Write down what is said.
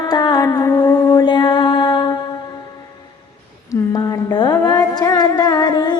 तान्हुल्या. मांडवाच्या दारी.